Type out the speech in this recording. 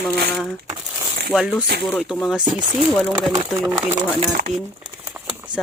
Mga walo siguro itong mga sisi. Walong ganito yung kinuha natin. Sa